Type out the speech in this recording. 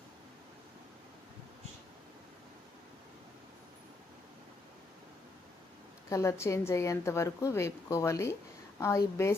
Colour change అయ్యేంత వరకు వేపుకోవాలి. ఈ.